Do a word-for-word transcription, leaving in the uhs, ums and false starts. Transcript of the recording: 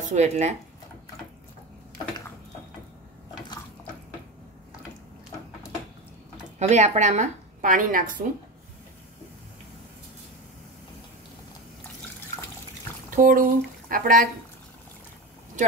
એટલે હવે આપણે આમાં પાણી નાખશું. થોડું આપણા.